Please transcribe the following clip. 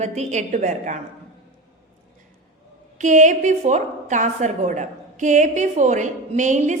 28 പേർക്കാണ്. KP 4 Kasaragod. KP 4-ൽ main.